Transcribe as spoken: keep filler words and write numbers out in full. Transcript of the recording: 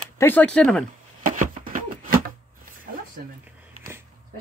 Tastes like cinnamon. Ooh, I love cinnamon.